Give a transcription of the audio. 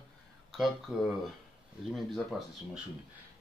Как ремень безопасности в машине.